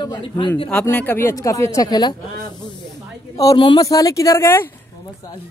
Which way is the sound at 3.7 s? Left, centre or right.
Left.